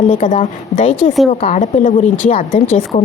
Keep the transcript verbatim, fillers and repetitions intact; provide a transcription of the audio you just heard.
కదా, దయచేసి ఒక ఆడపిల్ల గురించి అర్థం చేసుకోండి.